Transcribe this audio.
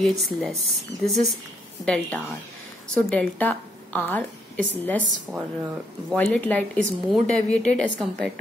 Deviates less. This is delta R. So delta R is less for violet light is more deviated as compared.